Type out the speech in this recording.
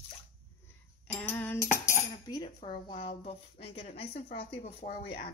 And I'm gonna beat it for a while and get it nice and frothy before we